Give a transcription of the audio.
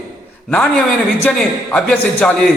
నాణ్యమైన విద్యని అభ్యసించాలి.